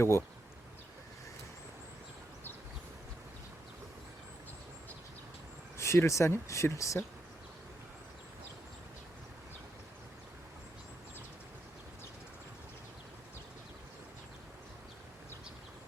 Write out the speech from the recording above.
요거 실산이? 실산?